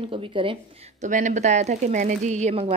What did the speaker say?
को भी करें। तो मैंने बताया था कि मैंने जी ये मंगवाया।